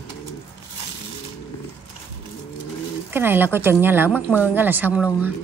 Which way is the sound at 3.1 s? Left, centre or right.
Centre.